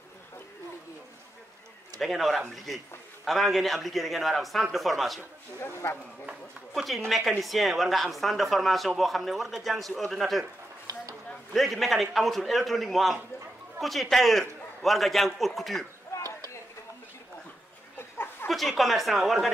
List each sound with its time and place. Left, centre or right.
2.0 s speech: centre
5.6 s speech: left
6.7 s speech: centre
11.5 s speech: centre
17.9 s a sound: left
18.5 s speech: centre